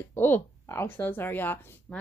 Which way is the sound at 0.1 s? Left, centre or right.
Centre.